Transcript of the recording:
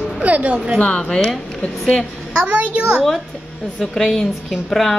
Ну, добре. Плаває. Оце А моє? Плот з українським прапором.